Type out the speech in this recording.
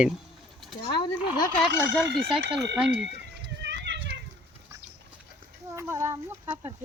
આવી રીતે ધક્કા એટલે જલ્દી સાયકલ ભાંગી જાય. તો અમારે આમ ન ખાતર.